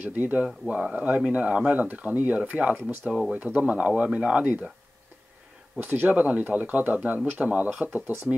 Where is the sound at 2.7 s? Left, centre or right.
Right.